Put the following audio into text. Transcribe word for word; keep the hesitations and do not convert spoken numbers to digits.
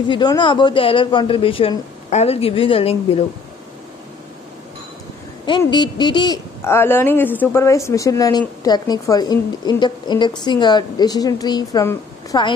If you don't know about the error contribution, I will give you the link below. In D T uh, learning is a supervised machine learning technique for in, indexing a decision tree from training.